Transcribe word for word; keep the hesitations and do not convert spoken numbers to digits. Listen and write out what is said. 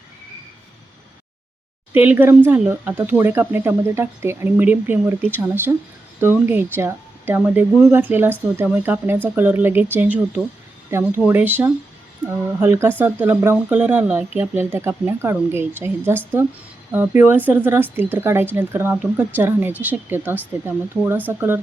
तेल गरम झालं, आता थोडे कापणे त्यामध्ये टाकते आणि मीडियम फ्लेमवरती छान अशा तळून घ्यायच्या. त्यामध्ये गूळ घातलेला असतो, त्यामुळे कापण्याचा कलर लगेच चेंज होतो. त्यामुळे थोड्याशा हलकासा त्याला ब्राऊन कलर आला की आपल्याला त्या कापण्या काढून घ्यायच्या आहेत. जास्त पिवळसर जर असतील तर काढायचे नाहीत, कारण आतून कच्च्या राहण्याची शक्यता असते. त्यामुळे थोडासा कलर.